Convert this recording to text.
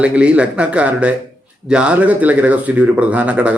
അല്ലെങ്കിൽ ഈ ലഗ്നക്കാരുടെ ജാതകത്തിലെ ഗ്രഹസ്ഥിതി ഒരു പ്രധാന ഘടകം.